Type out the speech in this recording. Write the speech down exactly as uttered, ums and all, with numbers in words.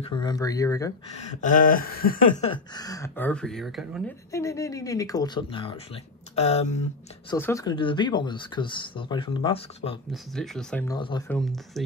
Can remember a year ago, uh, or over a year ago. Well, nearly, nearly, nearly, nearly caught up now, actually. Um, so I was first going to do the V-Bombers because I was ready from the masks. Well, this is literally the same night as I filmed the